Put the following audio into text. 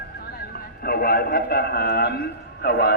ถวายภัตตาหาร ถวาย